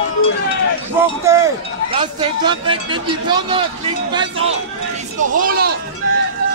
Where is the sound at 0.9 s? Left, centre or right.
Centre.